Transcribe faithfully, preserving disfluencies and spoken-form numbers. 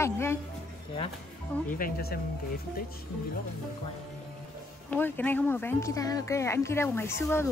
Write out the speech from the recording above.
Ảnh đấy anh. Thế á? Ừ. Ý anh cho xem cái footage vlog anh mới quay. Ôi, cái này không hợp với anh Kira, cái này là anh Kira của ngày xưa rồi.